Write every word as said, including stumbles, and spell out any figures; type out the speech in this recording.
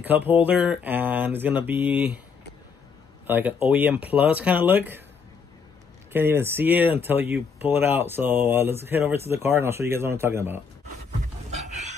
Cup holder, and it's gonna be like an O E M plus kind of look. Can't even see it until you pull it out. So uh, let's head over to the car and I'll show you guys what I'm talking about.